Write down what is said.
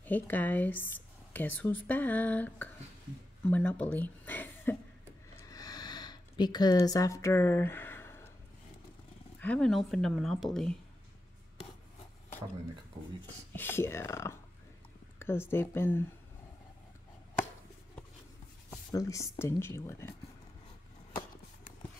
Hey guys, guess who's back? Monopoly. Because after I haven't opened a Monopoly. Probably in a couple weeks. Yeah, because they've been really stingy with it.